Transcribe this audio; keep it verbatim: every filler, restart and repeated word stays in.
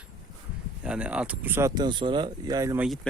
Yani artık bu saatten sonra yayılıma gitme.